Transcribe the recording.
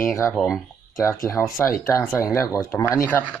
นี่ครับผม จากตี้เฮาใส่ก้างใส่หยังแล้วก็ประมาณนี้ครับ